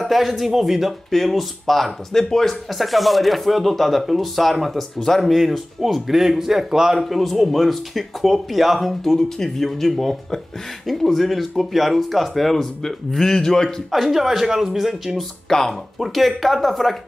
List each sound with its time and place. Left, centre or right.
0.0 s speech: centre
13.9 s speech: centre
15.4 s speech: centre
16.0 s speech: centre